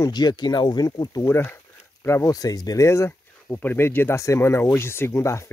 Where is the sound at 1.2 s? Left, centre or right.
Left.